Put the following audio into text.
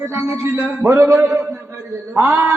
सांगितलेलं. बरोबर. हा.